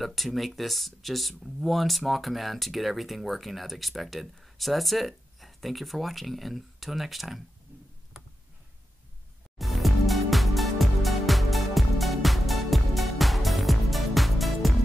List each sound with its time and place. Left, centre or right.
0.0 s speech: centre
8.2 s tick: centre
9.6 s music: centre